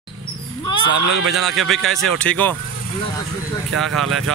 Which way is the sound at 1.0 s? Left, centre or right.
Right.